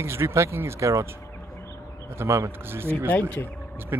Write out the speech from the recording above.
He's repacking his garage at the moment because he's Repainting. He's been.